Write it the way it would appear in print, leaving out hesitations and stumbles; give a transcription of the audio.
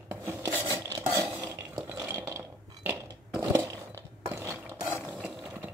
(no speech)